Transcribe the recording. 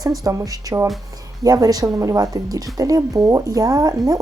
Сенс в тому, що я вирішила намалювати в діджиталі, бо я не